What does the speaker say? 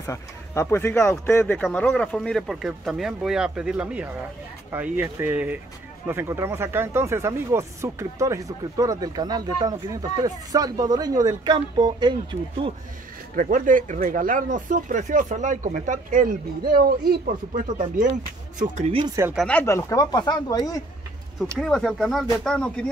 Ah, pues siga usted de camarógrafo, mire, porque también voy a pedir la mía, ¿verdad? Ahí nos encontramos acá entonces, amigos, suscriptores y suscriptoras del canal de Tano 503, Salvadoreño del Campo en YouTube. Recuerde regalarnos su precioso like, comentar el video y por supuesto también suscribirse al canal. A los que van pasando ahí, suscríbase al canal de Tano 503.